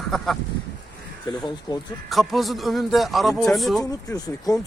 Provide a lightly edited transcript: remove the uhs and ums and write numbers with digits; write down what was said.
Telefon kontür. Kapınızın önünde araba İnterneti olsun. unutmuyorsun. Kontür.